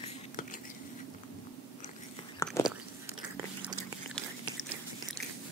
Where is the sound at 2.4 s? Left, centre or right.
Centre.